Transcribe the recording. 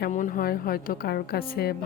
কেমন হয় হয়তো কারোর কাছে।